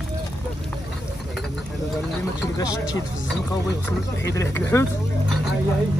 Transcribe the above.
دابا اللي ما تلقاش التيد في الزنقة وبيغسل يحيد ريحه الحوت.